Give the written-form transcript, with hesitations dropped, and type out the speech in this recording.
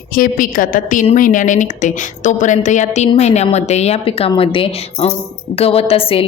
हे पीक आता 3 महिन्याने निघते. तोपर्यंत या 3 महिन्यामध्ये या पिकामध्ये गवत असेल.